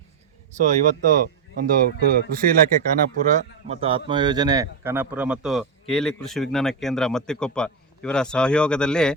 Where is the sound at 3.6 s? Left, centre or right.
Centre.